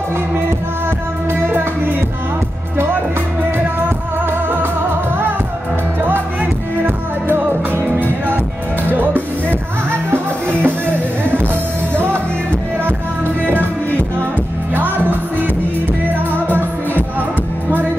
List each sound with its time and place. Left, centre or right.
1.3 s music: right
6.8 s music: right
8.9 s music: right
14.7 s music: right